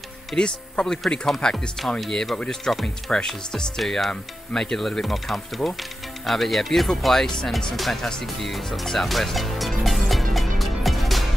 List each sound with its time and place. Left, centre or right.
0.4 s speech: left
2.7 s speech: centre
3.2 s speech: centre
3.8 s speech: centre
4.6 s speech: centre
4.8 s speech: centre
8.0 s speech: centre
8.4 s speech: centre
8.8 s music: centre